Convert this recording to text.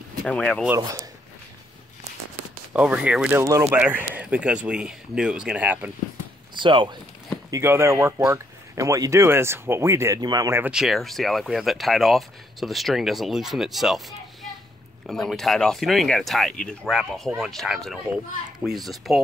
And we have a little over here. We did a little better because we knew it was going to happen. So you go there, work, work. And what you do is, what we did, you might want to have a chair. See how like we have that tied off so the string doesn't loosen itself. And then we tie it off. You don't even got to tie it. You just wrap a whole bunch of times in a hole. We use this pole.